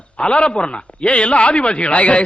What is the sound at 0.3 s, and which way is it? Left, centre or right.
A man's voice, centre.